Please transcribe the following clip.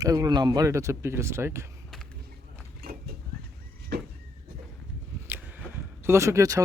এগুলো নাম্বার, এটা হচ্ছে পিকেট স্ট্রাইক। তো দর্শক, কি হচ্ছে?